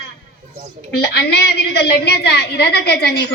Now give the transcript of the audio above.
अन्यायाविरुद्ध लढण्याचा इरादा त्याचा नेक.